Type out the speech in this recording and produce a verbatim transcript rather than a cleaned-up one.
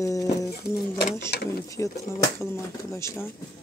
Bunun da şöyle fiyatına bakalım arkadaşlar.